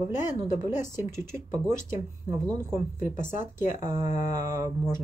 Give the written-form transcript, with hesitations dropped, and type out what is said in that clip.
Но добавляю совсем чуть-чуть по горсти в лунку при посадке можно.